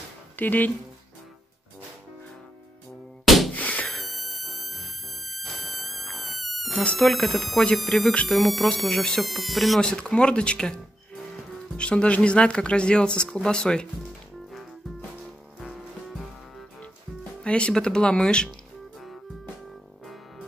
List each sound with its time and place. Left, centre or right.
0.4 s speech: left
3.3 s a sound: centre
3.5 s thunk: left
3.9 s music: centre
6.7 s speech: left
7.1 s speech: centre
8.1 s speech: left
8.4 s speech: centre
8.7 s speech: centre
9.2 s speech: centre
9.8 s speech: centre
17.5 s speech: centre